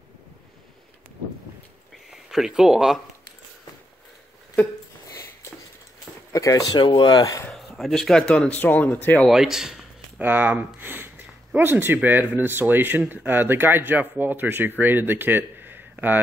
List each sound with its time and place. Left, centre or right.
2.0 s speech: centre
5.0 s a sound: left
6.3 s speech: left
7.5 s speech: centre
8.5 s speech: left
9.3 s a man's voice: centre
10.1 s speech: right